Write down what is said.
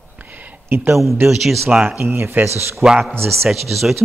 Então Deus diz lá em Efésios 4, 17 e 18: